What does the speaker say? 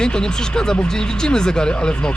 Dzień to nie przeszkadza, bo w dzień widzimy zegary, ale w nocy.